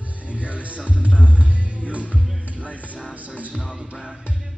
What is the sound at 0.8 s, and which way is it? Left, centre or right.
Music, left.